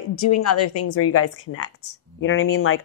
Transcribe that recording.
Doing other things where you guys connect. You know what I mean? Like